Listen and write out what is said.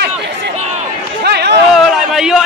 Oh, lai ma ïoh.